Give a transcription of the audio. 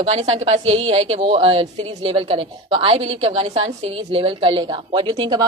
अफगानिस्तान के पास यही है कि वो सीरीज लेवल करें, तो I believe कि अफगानिस्तान सीरीज लेवल कर लेगा। What do you think about?